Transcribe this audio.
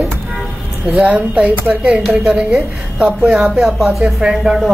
RAM type करके enter करेंगे तो आपको यहाँ पे Apache friend.